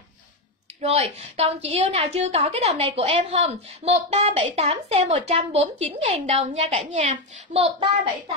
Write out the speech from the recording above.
Rồi, còn chị yêu nào chưa có cái đầm này của em không? 1378 xe 149.000 đồng nha cả nhà. 1378.